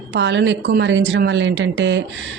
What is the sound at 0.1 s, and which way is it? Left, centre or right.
A woman's voice, right.